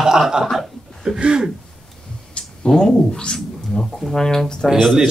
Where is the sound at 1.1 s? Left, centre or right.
Right.